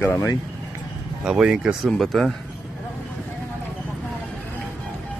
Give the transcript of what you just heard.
La noi, la voi încă sâmbătă.